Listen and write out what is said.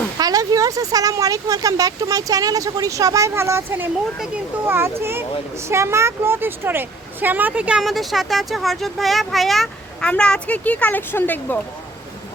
Hello viewers, আসসালামু আলাইকুম, welcome back to my channel. আশা করি সবাই ভালো আছেন। এই মুহূর্তে কিন্তু আছে শ্যামা ক্লথ স্টোরে। শ্যামা থেকে আমাদের সাথে আছে হরজত ভাইয়া। ভাইয়া, আমরা আজকে কি কালেকশন দেখব?